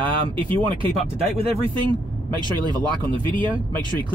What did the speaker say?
If you want to keep up to date with everything, make sure you leave a like on the video. Make sure you click